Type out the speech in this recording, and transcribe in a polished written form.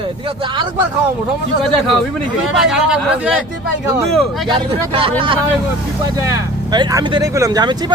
ঠিক আছে, আরেকবার খাওয়াবো, সমস্যা চিপা যা খাওয়াবি মানে কি? চিপাই খাওয়াবো, চিপাই খাওয়াবো। বন্ধু, চিপা যায়। আমি তো এটাই বললাম যে আমি চিপা।